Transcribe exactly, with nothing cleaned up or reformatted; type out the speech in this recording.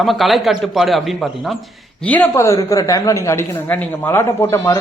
நம்ம களை கட்டுப்பாடு அப்படின்னு பார்த்தீங்கன்னா ஈரப்பதம் இருக்கிற டைம்ல நீங்க அடிக்கணுங்க. நீங்க மலாட்டை போட்ட மறு.